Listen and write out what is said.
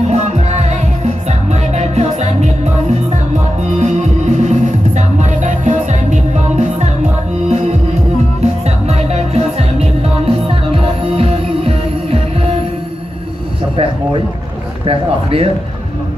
សម័យដែលចូលសែនមានបុណ្យសមុទ្រ សម័យដែលចូលសែនមានបុណ្យសមុទ្រ សម័យដែលចូលសែនមានបុណ្យសមុទ្រ។ សំពះមួយ ពះទាំងអស់គ្នា។